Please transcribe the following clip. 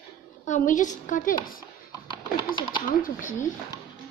We just got this. Is a tongue to pee?